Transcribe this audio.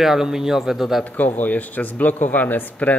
Aluminiowe dodatkowo jeszcze zblokowane